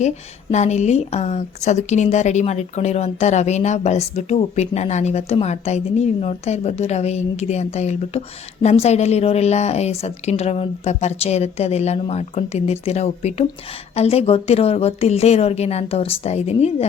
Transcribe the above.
ನಾನಿಲ್ಲಿ ಸದುಕಿನಿಂದ ರೆಡಿ ಮಾಡಿಟ್ಕೊಂಡಿರುವಂಥ ರವೆನ ಬಳಸ್ಬಿಟ್ಟು ಉಪ್ಪಿಟ್ಟನ್ನ ನಾನಿವತ್ತು ಮಾಡ್ತಾಯಿದ್ದೀನಿ. ನೀವು ನೋಡ್ತಾ ಇರ್ಬೋದು ರವೆ ಹೆಂಗಿದೆ ಅಂತ ಹೇಳ್ಬಿಟ್ಟು. ನಮ್ಮ ಸೈಡಲ್ಲಿ ಇರೋರೆಲ್ಲ ಸದುಕಿನ ರವೆ ಪರಿಚಯ ಇರುತ್ತೆ, ಅದೆಲ್ಲನೂ ಮಾಡ್ಕೊಂಡು ತಿಂದಿರ್ತೀರ ಉಪ್ಪಿಟ್ಟು. ಅಲ್ಲದೆ ಗೊತ್ತಿಲ್ಲದೆ ಇರೋರಿಗೆ ನಾನು ತೋರಿಸ್ತಾ ಇದ್ದೀನಿ.